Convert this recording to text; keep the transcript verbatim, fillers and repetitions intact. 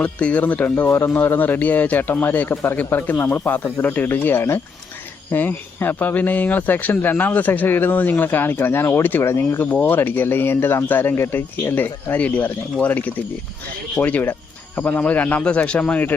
തീർന്നിട്ടുണ്ട്. ഓരോന്നോരോന്ന് റെഡിയായ ചേട്ടന്മാരെയൊക്കെ പറക്കി പറക്കി നമ്മൾ പാത്രത്തിലോട്ട് ഇടുകയാണ്. ഏഹ് അപ്പോൾ പിന്നെ നിങ്ങൾ സെക്ഷൻ രണ്ടാമത്തെ സെക്ഷൻ ഇടുന്നത് നിങ്ങൾ കാണിക്കണം. ഞാൻ ഓടിച്ചു വിടാം, നിങ്ങൾക്ക് ബോറടിക്കും അല്ലേ? എന്റെ സംസാരം കേട്ട് അല്ലേ? കാര്യമല്ലേ പറഞ്ഞ് ബോറടിക്കത്തില്ലേ? ഓടിച്ചു വിടാം. അപ്പോൾ നമ്മൾ രണ്ടാമത്തെ സെക്ഷൻ ഇട്ടിട്ട്.